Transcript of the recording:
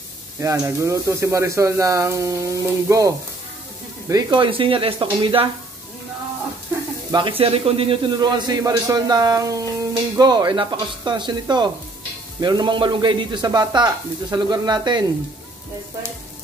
Yan, nagluluto si Marisol ng munggo. Rico, enseña esta comida? No. Bakit si Rico hindi niyo tinuruan si Marisol ng munggo? Eh, napakasustansya nito. Meron namang malunggay dito sa bata, dito sa lugar natin. Después.